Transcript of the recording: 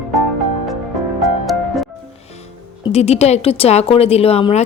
দিদিটা একটু চা করে দিল, আমরা।